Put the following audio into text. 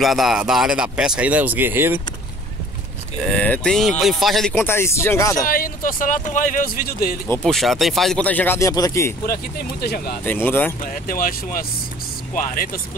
Lá da área da pesca aí, né? Os guerreiros. É, tem em faixa de quantas jangadas? Puxa aí no teu celular, tu vai ver os vídeos dele. Vou puxar. Tem faixa de quantas jangadinhas por aqui? Por aqui tem muita jangada. Tem muita, né? É, tem eu acho umas 40, 50.